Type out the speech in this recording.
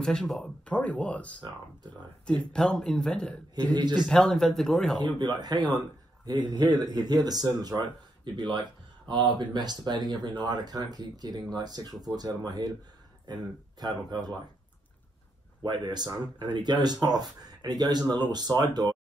Confession box. Probably was. Oh, I don't know. Did Pell invent it? Did Pell invent the glory hole? He would be like, hang on. He'd hear the sins, right? He'd be like, oh, I've been masturbating every night. I can't keep getting like sexual thoughts out of my head. And Cardinal Pell's like, wait there, son. And then he goes off and he goes in the little side door.